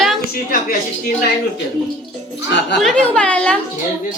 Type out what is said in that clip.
उशी टाकूया, अशी तीन लाईन होत्या. कुठे ठेवू बाळाला?